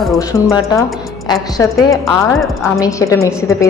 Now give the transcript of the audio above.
রসুন বাটা একসাথে, আর আমি সেটা মিক্সিতে।